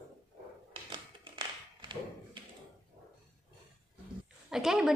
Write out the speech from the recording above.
Oke,